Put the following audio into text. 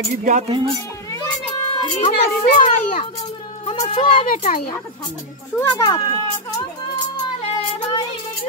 गीत गाते हैं ना? हम सुआ आया, हम सुआ बेटा आया, सुआ गात।